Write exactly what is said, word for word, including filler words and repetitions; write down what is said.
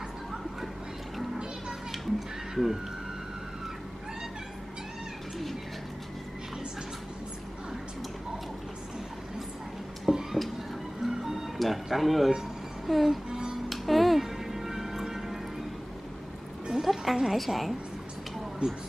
Ừ. Nè, cắn miếng đi. Ừ. Ừ. Cũng thích ăn hải sản. Ừ.